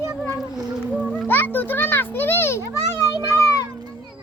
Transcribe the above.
দুটো মাছ নিবি?